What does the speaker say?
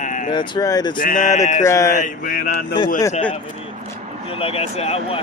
That's right, it's not a cry. Right, man. I know what time it is. Just like I said, I watch.